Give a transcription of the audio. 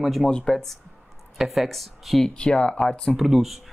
De mousepads FX que a Artisan produz.